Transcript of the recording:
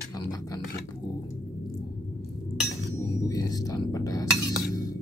Tambahkan bumbu instan pedas.